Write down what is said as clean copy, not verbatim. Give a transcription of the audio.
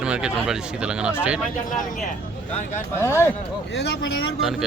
Market, Wanaparthy district, Telangana state. దానికి.